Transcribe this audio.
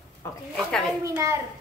Ok, está bien. Adivinar.